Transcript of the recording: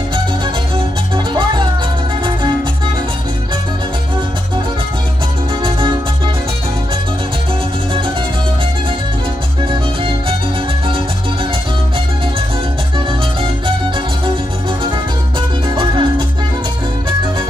(no speech)